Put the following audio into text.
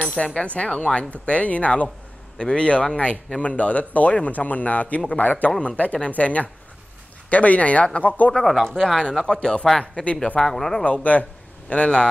Em xem cái ánh sáng ở ngoài thực tế như thế nào luôn. Tại vì bây giờ ban ngày nên mình đợi tới tối rồi mình xong mình kiếm một cái bãi đất trống là mình test cho anh em xem nha. Cái bi này đó nó có cốt rất là rộng, thứ hai là nó có trợ pha, cái tim trợ pha của nó rất là ok, cho nên là.